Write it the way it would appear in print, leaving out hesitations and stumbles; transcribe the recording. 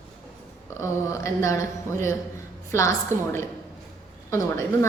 എന്താണ് ഒരു flask model ഒന്നുകൂടെ ഇത്.